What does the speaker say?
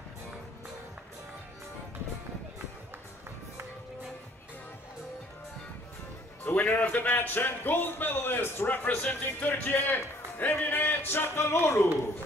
The winner of the match and gold medalist representing Turkey, Emine Çataloğlu.